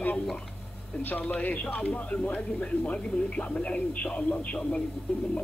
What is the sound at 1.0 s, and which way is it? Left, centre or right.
A man's voice, left.